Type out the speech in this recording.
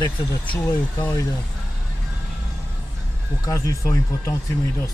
Deca da čuvaju kao i da pokazuju svojim potomcima i da.